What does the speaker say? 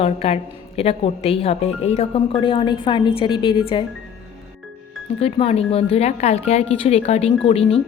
দরকার, এটা করতেই হবে। এই রকম করে অনেক ফার্নিচারই বেড়ে যায়। গুড মর্নিং বন্ধুরা, কালকে আর কিছু রেকর্ডিং করিনি।